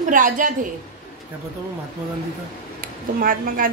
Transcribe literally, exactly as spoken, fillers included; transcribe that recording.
राजा थे। क्या पता वो महात्मा गांधी था। तो महात्मा गांधी।